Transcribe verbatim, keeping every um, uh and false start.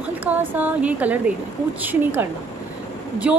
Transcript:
हल्का सा ये कलर देना है, कुछ नहीं करना। जो।